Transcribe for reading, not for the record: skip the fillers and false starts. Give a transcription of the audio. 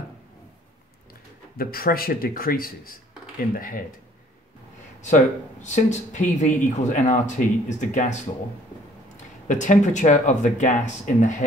The pressure decreases in the head. So since PV equals nRT is the gas law, the temperature of the gas in the head